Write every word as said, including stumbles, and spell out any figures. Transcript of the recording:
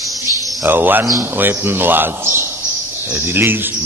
Uh, one weapon was released.